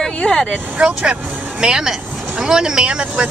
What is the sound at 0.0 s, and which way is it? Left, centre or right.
Vehicle, centre.